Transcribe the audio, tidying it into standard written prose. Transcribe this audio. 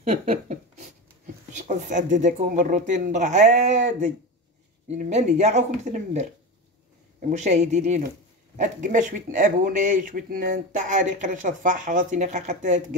شقد سعددكم الروتين عادي من ماني يا غاكم تنمر المشاهدين لينو. هات شوية abonner، شوية التعاليق، راه تفاح غاتيني خاخات.